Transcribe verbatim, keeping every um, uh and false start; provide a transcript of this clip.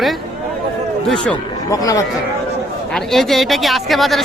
দুইশো বকনা বাচ্চা। আর এই যে এটা কি আজকে বাজারে?